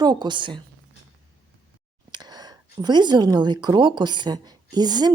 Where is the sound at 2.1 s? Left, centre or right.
Centre.